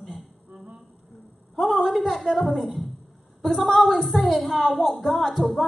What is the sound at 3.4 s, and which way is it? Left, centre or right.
A woman's voice, centre.